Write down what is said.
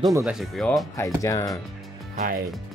どんどん出していくよ。はい、じゃん。はい。